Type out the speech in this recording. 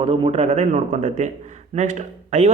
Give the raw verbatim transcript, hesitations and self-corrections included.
Motor ಆಗದೆ ಇಲ್ಲಿ ನೋಡ್ಕೊಂತೈತಿ. Next ಐವತ್ತು.